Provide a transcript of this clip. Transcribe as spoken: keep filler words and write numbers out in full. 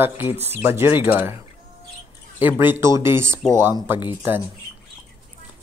Parakeets budgerigar, every two days po ang pagitan.